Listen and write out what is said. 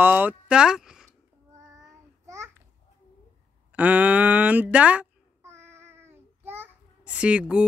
Volta. Anda. Segura.